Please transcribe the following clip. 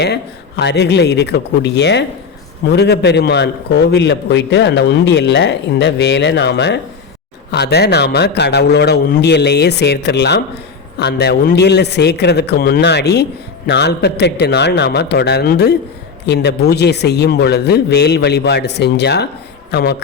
அருகில் இருக்கக்கூடிய முருகப்பெருமான் கோவிலில் போயிட்டு அந்த உண்டியலில் இந்த வேலை அதை நாம் கடவுளோட உண்டியல்லையே சேர்த்துடலாம். அந்த உண்டியலில் சேர்க்கறதுக்கு முன்னாடி 48 நாள் நாம் தொடர்ந்து இந்த பூஜை செய்யும் பொழுது வேல் வழிபாடு செஞ்சால் நமக்கு.